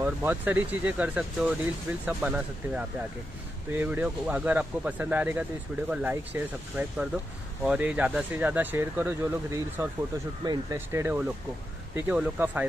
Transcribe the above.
और बहुत सारी चीज़ें कर सकते हो, रील्स वील्स सब बना सकते हो यहाँ पे आके। तो ये वीडियो को अगर आपको पसंद आ रहेगा तो इस वीडियो को like share subscribe कर दो और ये ज़्यादा से ज़्यादा शेयर करो जो लोग रील्स और फोटोशूट में इंटरेस्टेड है वो लोग को, ठीक है, वो लोग का फ़ायदा।